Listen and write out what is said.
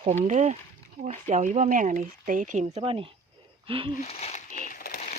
ขมเด้อโอ้ยเสียวอยู่บ่แม่งอันนี้เตะถิ่มซะบ่นี่